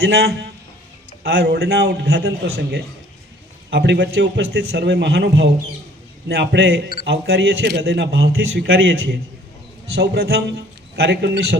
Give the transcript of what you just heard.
આજના આ રોડના ઉદ્ઘાટન પ્રસંગે આપણી વચ્ચે ઉપસ્થિત સર્વે મહાનુભાવોને આપણે આવકારીએ છીએ, હૃદયના ભાવથી સ્વીકારીએ છીએ. સૌપ્રથમ કાર્યક્રમની.